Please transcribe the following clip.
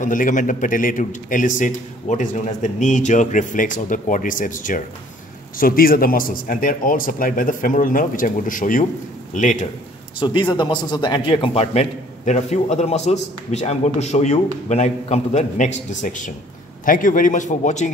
On the ligamentum patellae to elicit what is known as the knee jerk reflex or the quadriceps jerk. So these are the muscles, and they're all supplied by the femoral nerve, which I'm going to show you later. So these are the muscles of the anterior compartment. There are a few other muscles which I'm going to show you when I come to the next dissection. Thank you very much for watching.